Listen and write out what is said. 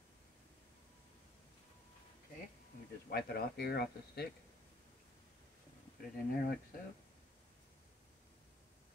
Okay, we just wipe it off here, off the stick. Put it in there like so.